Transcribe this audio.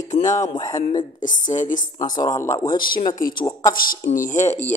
ملكنا محمد السادس نصره الله، وهذا الشيء ما كيتوقفش نهائيا.